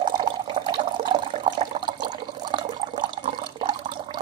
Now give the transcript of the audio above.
(no speech)